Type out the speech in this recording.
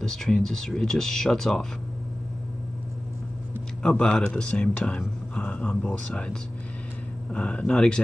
This transistor, it just shuts off about at the same time on both sides. Not exactly.